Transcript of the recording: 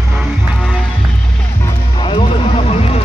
A ver, ¿dónde está la palmita?